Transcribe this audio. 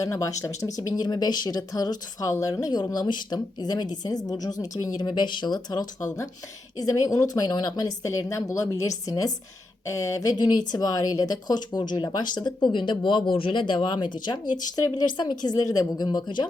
Başlamıştım. 2025 yılı tarot fallarını yorumlamıştım. İzlemediyseniz burcunuzun 2025 yılı tarot falını izlemeyi unutmayın. Oynatma listelerinden bulabilirsiniz. Ve dün itibariyle de Koç burcuyla başladık. Bugün de Boğa burcuyla devam edeceğim. Yetiştirebilirsem ikizleri de bugün bakacağım.